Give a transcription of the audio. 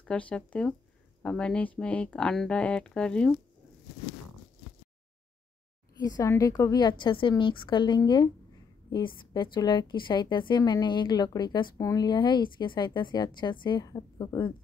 कर सकते हो। अब मैंने इसमें एक अंडा ऐड कर रही हूँ। इस अंडे को भी अच्छा से मिक्स कर लेंगे। इस स्पैचुला की सहायता से मैंने एक लकड़ी का स्पून लिया है, इसके सहायता से अच्छा से।